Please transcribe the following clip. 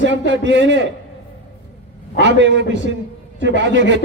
आमचा डीएनए. आम्ही ओबीसीची बाजू घेतो.